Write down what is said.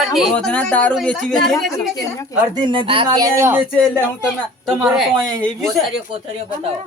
રોજના દારૂ વેચી વેચી અડધી નદી માં વેચે એટલે હું તમે તમારો તો અહીંયા હેવ્યું છે. કોથળીઓ કોથળીઓ બતાવો.